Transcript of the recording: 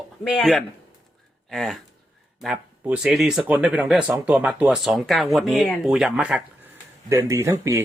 แม่น เพื่อน นะครับ ปู่เสรีสกลได้พี่น้องได้อสองตัวมาตัว29งวดนี้ แม่น ปูยำมะคัก เดินดีทั้งปี